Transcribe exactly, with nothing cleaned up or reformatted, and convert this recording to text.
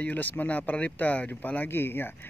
Lesmana Pradipta, jumpa lagi ya.